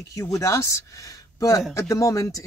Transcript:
You with us, but at the moment.